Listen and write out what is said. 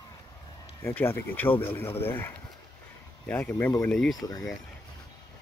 Air traffic control building over there. Yeah, I can remember when they used to look like that.